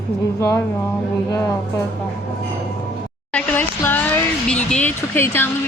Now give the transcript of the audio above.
Güzel ya, güzel arkadaşlar. Arkadaşlar, Bilge çok heyecanlı bir